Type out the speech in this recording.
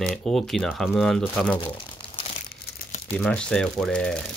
ね、大きなハム&卵。出ましたよ、これ。